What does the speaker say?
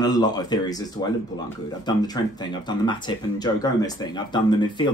A lot of theories as to why Liverpool aren't good. I've done the Trent thing, I've done the Matip and Joe Gomez thing, I've done the midfield